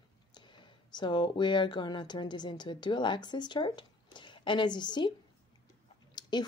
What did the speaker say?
So we are gonna turn this into a dual axis chart. And as you see, if